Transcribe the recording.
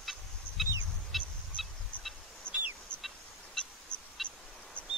(no speech)